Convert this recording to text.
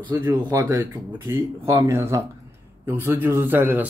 有时就画在主题画面上，有时就是在那个。